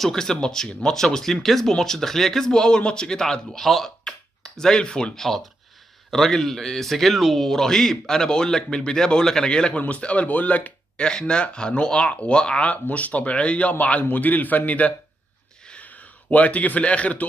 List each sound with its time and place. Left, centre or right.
0.0 s speech: centre
3.6 s speech: centre
4.6 s speech: centre
5.1 s a man's voice: centre
9.8 s speech: left
11.0 s speech: left
13.7 s a man's voice: left